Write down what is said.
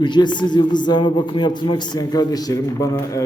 Ücretsiz yıldızname bakımı yaptırmak isteyen kardeşlerim bana